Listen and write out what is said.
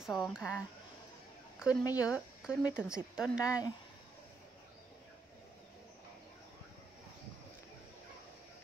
ซองค่ะ ขึ้นไม่เยอะขึ้นไม่ถึง10ต้นได้